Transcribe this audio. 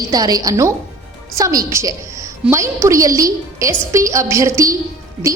ಗೆಲ್ತಾರೆ ಅನ್ನೋ ಸಮೀಕ್ಷೆ. ಮೈನ್ಪುರಿಯಲ್ಲಿ ಎಸ್ಪಿ ಅಭ್ಯರ್ಥಿ.